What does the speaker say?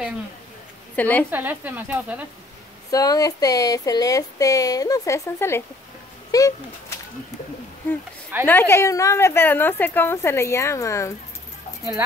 Celeste. Celeste, demasiado celeste. Son celeste, no sé, son celeste. Sí. No, es que hay un nombre, pero no sé cómo se le llama. El